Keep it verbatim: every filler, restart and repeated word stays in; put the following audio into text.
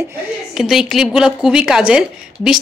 কিন্তু এই ক্লিপগুলো খুবই কাজের। বিশ।